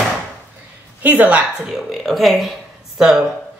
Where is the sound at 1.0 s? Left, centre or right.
Right.